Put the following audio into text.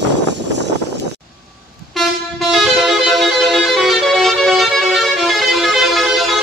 (no speech)